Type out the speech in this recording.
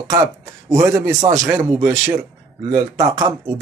الألقاب، وهذا message غير مباشر للطاقم.